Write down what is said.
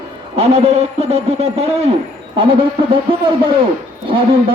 আমাদের ঐক্যবদ্ধতা পারেই, আমাদের ঐক্যবদ্ধতার পরে স্বাধীন।